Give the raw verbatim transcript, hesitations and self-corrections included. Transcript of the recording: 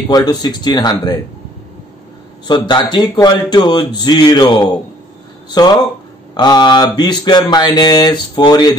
Equal to sixteen hundred. So that equal to zero. So b square minus four a.